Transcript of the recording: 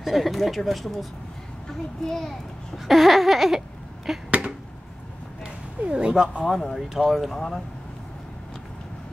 So, you got your vegetables? I did. Really? What about Anna? Are you taller than Anna?